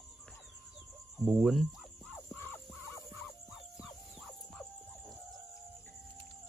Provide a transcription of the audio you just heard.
4។